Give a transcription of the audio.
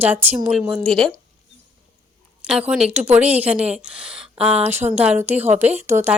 যাচ্ছি মূল মন্দিরে। এখন একটু পরেই এখানে সন্ধ্যা আরতি হবে, তো তার।